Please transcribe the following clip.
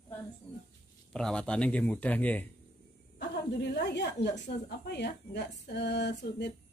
Langsung. Perawatannya nggih mudah nggih. Alhamdulillah ya, nggak se apa ya, nggak sesulit.